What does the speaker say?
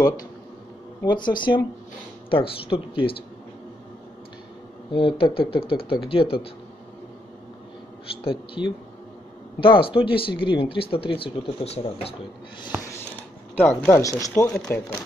Вот совсем. Так, что тут есть? Так, где этот штатив? Да, 110 гривен, 330, вот эта вся радость стоит. Так, дальше, что это?